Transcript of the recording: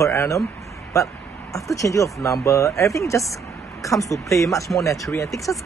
Per annum. But after changing of number, everything just comes to play much more naturally and things just